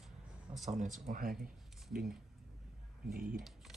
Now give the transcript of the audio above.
Ở sau này sẽ có hai cái đinh này, mình để ý này.